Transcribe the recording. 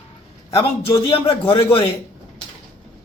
এবং যদি আমরা ঘরে ঘরে।